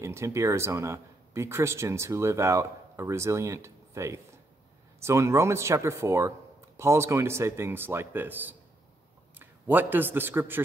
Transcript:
In Tempe, Arizona, be Christians who live out a resilient faith. So in Romans chapter 4, Paul's going to say things like this. What does the scripture